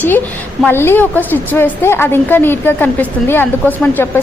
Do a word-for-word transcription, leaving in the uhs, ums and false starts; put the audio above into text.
మళ్ళీ ఒక స్టిచ్ వేస్తే అది ఇంకా నీట్గా కనిపిస్తుంది. అందుకోసం అని చెప్పేసి.